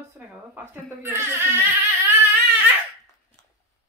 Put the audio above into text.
వస్తున్నాయి కదా, ఫస్ట్ ఎంత.